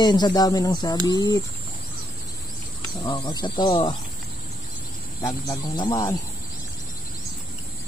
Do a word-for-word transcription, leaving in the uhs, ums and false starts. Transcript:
Sa dami ng sabit. O, kasi to. Dagdag na naman.